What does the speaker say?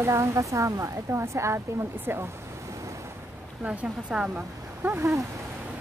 Wala kang kasama. Ito nga si ate mag-isa oh. Wala siyang kasama.